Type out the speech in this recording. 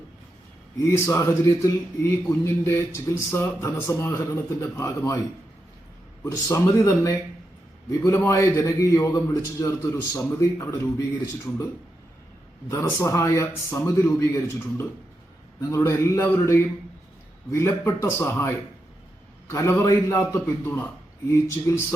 ഈ സാഹചര്യത്തിൽ ഈ കുഞ്ഞിന്റെ ചികിത്സാ ധനസമാഹരണത്തിന്റെ ഭാഗമായി ഒരു സമിതി തന്നെ, വിപുലമായ ജനകീയ യോഗം വിളിച്ചു ചേർത്തൊരു സമിതി അവിടെ രൂപീകരിച്ചിട്ടുണ്ട്. ധനസഹായ സമിതി രൂപീകരിച്ചിട്ടുണ്ട്. നിങ്ങളുടെ എല്ലാവരുടെയും വിലപ്പെട്ട സഹായം, കലവറയില്ലാത്ത പിന്തുണ ഈ ചികിത്സ.